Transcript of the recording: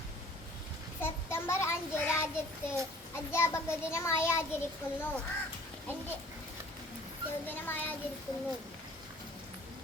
September 5 രാജ്യത്ത് അധ്യാപക ദിനമായി ആചരിക്കുന്നു. എന്റെ ദിനമായി ആചരിക്കുന്നു.